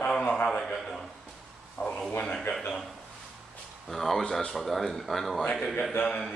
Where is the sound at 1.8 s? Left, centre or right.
Left.